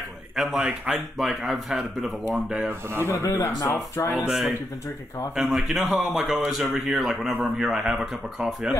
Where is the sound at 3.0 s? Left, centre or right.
Left.